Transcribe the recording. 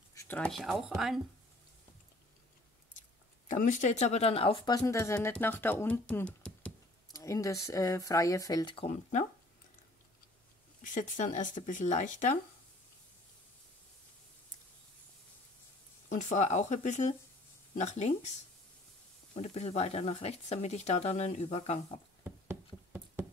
Streiche auch ein. Da müsst ihr jetzt aber dann aufpassen, dass er nicht nach da unten in das freie Feld kommt, ne? Ich setze dann erst ein bisschen leichter und fahre auch ein bisschen nach links und ein bisschen weiter nach rechts, damit ich da dann einen Übergang habe.